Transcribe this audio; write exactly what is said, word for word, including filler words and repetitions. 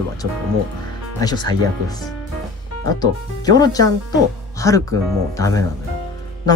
はちょっともう相性最悪です。あと、ギョロちゃんとハルくんもダメなのよ。な